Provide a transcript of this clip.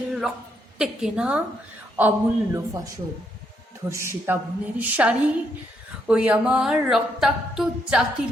রক্তে কেনা অমূল্য ফসল, ধর্ষিতা বোনের শাড়ি, ওই আমার রক্তাক্ত জাতির।